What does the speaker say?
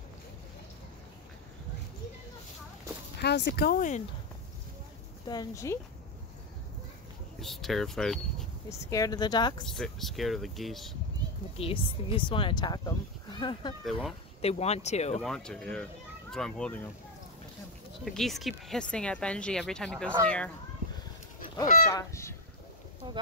How's it going, Benji? He's terrified. You scared of the ducks? Scared of the geese. The geese. The geese want to attack them. They won't? They want to. They want to, yeah. That's why I'm holding them. The geese keep hissing at Benji every time he goes near. Oh gosh.